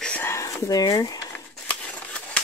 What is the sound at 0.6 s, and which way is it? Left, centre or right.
Speech, left.